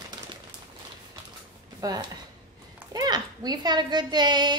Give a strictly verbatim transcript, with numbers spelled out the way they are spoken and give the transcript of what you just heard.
But yeah, we've had a good day.